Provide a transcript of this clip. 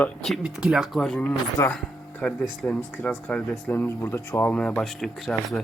Ki bitkili akvaryumumuzda karideslerimiz, kiraz karideslerimiz burada çoğalmaya başlıyor. Kiraz ve